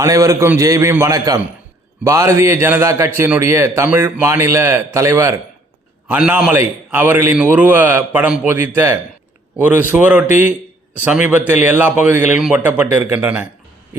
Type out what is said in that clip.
அனைவருக்கும் ஜெய்பீம் வணக்கம். பாரதிய ஜனதா கட்சியினுடைய தமிழ் மாநில தலைவர் அண்ணாமலை அவர்களின் உருவ படம் பொதித்த ஒரு சுவரொட்டி சமீபத்தில் எல்லா பகுதிகளிலும் ஒட்டப்பட்டிருக்கின்றன.